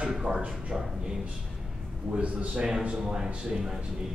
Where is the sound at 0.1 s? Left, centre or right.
Centre.